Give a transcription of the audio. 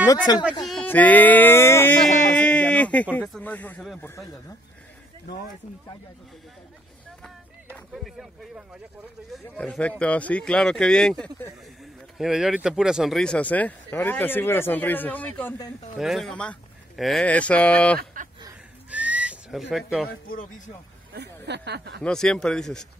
No te Sí. Porque estas madres no se ven por tallas, ¿no? No, es un talla. Perfecto, sí, claro, qué bien. Mira, yo ahorita puras sonrisas, ¿eh? Ahorita sí, puras sonrisas. Ay, ahorita sí, ya lo veo muy contento. ¿Eh? Soy mamá. Eso. Perfecto. No es puro vicio. No siempre, dices.